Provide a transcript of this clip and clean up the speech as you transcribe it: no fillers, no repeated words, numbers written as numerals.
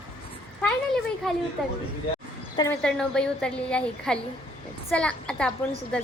Finally बाई खाली उतरली. तर मित्रांनो, बाई उतरलेली आहे खाली. चला, आता आपण सुद्धा.